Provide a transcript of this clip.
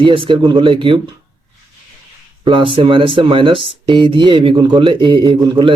দিয়ে স্কোয়ার গুণ করলে এ কিউব, প্লাস এ মাইনাস এ মাইনাস, এ দিয়ে এ বি গুণ করলে এ, এ গুণ করলে।